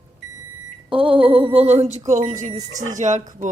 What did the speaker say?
Oo, baloncuk olmuş Ediz, sıcak bu.